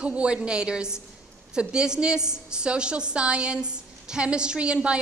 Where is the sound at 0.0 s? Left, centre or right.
Right.